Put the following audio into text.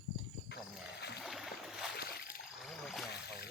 ท่วมหญ้า โอ้ รถหญ้าเขา